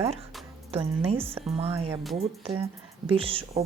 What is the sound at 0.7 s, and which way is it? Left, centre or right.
Speech, right.